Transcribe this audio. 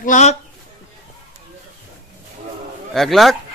1 lakh. 1 lakh.